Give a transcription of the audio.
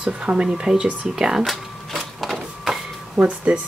Of how many pages you get. What's this?